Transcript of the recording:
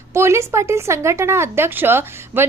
Police Patil संघटना अध्यक्ष व.